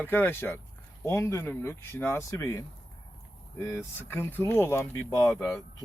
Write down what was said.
Arkadaşlar 10 dönümlük Şinasi Bey'in sıkıntılı olan bir bağda,